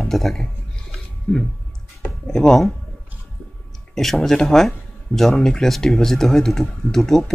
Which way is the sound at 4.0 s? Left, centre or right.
Centre.